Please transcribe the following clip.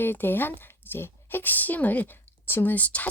대한 이제 핵심을 지문에서.